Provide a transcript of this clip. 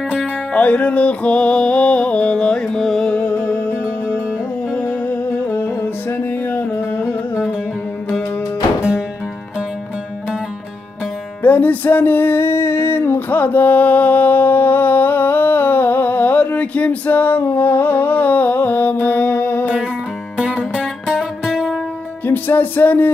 Ayrılık kolay mı senin yanında? Beni senin kadar kimse anlamaz. Kimse seni.